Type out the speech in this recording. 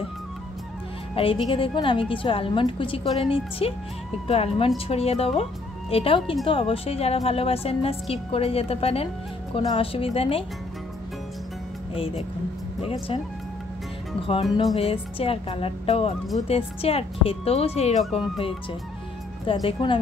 আর এদিকে দেখুন আমি কিছু আলমন্ড কুচি করে নিচ্ছি, একটু আলমন্ড ছড়িয়ে দেবো। এটাও কিন্তু অবশ্যই যারা ভালোবাসেন না স্কিপ করে যেতে পারেন, কোনো অসুবিধা নেই। এই দেখুন, দেখেছেন ঘন হয়ে এসছে আর কালারটাও অদ্ভুত এসছে আর খেতেও সেই রকম হয়েছে। তা দেখুন।